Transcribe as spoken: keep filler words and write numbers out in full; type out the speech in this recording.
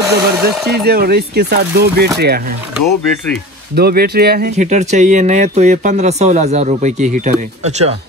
ज़बरदस्त चीज़ है और इसके साथ दो बैटरियाँ हैं। दो बैटरी दो बैटरियाँ हैं। हीटर चाहिए नए तो ये पंद्रह सोलह हजार रुपए की हीटर है। अच्छा।